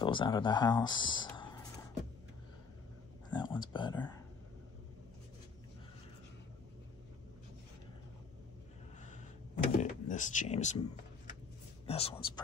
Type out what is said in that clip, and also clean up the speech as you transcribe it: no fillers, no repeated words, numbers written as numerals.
Those out of the house. That one's better. This James, this one's pretty.